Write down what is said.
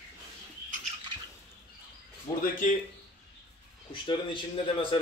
Buradaki kuşların içinde de mesela